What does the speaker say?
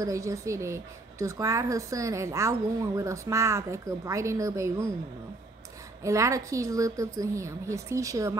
They just said that. Described her son as outgoing with a smile that could brighten up a room. A lot of kids looked up to him. His teacher,